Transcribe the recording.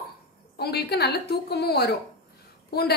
உங்களுக்கு நல்ல தூக்கமும் வரும். பூண்டு.